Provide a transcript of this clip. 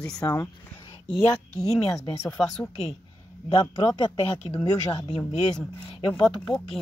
E aqui, minhas bênçãos, eu faço o quê? Da própria terra aqui do meu jardim mesmo, eu boto um pouquinho.